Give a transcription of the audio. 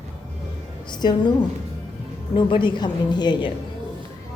Still new. Nobody come in here yet.